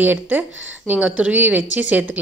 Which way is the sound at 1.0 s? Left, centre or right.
Centre.